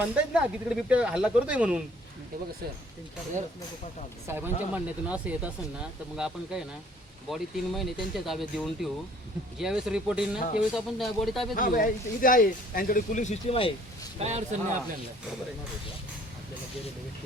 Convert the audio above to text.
म्हणतायत ना की तिकडे बिबट्या हल्ला करतोय म्हणून. हे बघा सर, जर साहेबांच्या म्हणण्यातून असं येत असेल ना, तर मग आपण काय ना, बॉडी 3 महिने त्यांच्या ताब्यात देऊन ठेवू. ज्यावेळेस रिपोर्ट येईल ना, त्यावेळेस आपण बॉडी ताब्यात घेऊ. इथे आहे, यांच्याकडे कुलिंग सिस्टीम आहे. काय अडचण नाही आपल्याला. आपल्याला गेलेल्या व्यक्ती.